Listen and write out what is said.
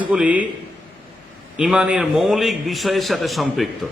গুলি ইমানের মৌলিক বিষয়ের সাথে সম্পৃক্ত।